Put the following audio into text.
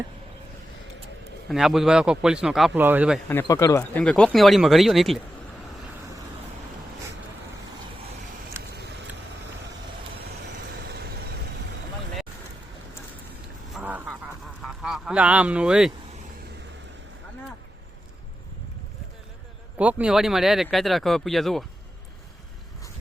અને આ બધું ભાઈ આખો પોલીસનો કાફલો આવે છે ભાઈ અને પકડવા, કેમ કે કોકની વાડીમાં ઘરી ગયો ને એટલે. એટલે આમ નું હોય, કોકની વાડીમાં ડાયરેક્ટ કાચરા ખાવા પૂજા જુઓ.